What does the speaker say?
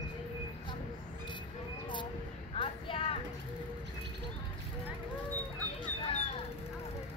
Asia.